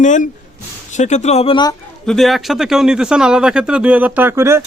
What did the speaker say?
নেন সেক্ষেত্রে হবে না, যদি একসাথে কেউ নিতে চান আলাদা ক্ষেত্রে 2000 টাকা করে।